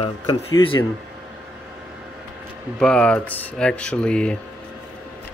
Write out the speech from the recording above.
Confusing, but actually.